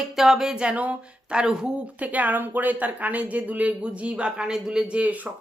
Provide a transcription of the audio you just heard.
দেখতে হবে যেন তার হুক থেকে আরম্ভ করে তার কানের যে দুলের গুজি বা কানের দুলের যে শক্ত।